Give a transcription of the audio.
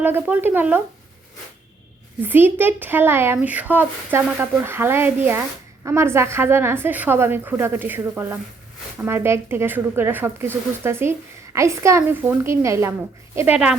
লগে পোল্টি মারলো। জিতের ঠেলায় আমি সব জামা কাপড় হালায় দিয়া আমার যা খাজানা আছে সব আমি খুঁটাকুটি শুরু করলাম। আমার ব্যাগ থেকে শুরু করে সব কিছু খুঁজতাছি। আইসকা আমি ফোন কিনে আইলামও এ বেটা।